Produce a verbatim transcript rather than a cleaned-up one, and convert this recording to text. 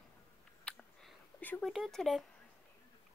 What should we do today?